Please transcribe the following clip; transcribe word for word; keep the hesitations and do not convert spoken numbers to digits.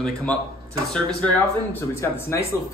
They come up to the surface very often, so it's got this nice little